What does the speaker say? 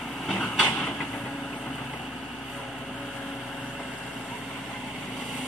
(no speech)